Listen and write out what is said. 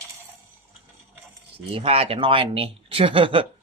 สีผ้าจะน้อยนี่